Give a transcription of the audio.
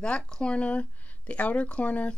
That corner, the outer corner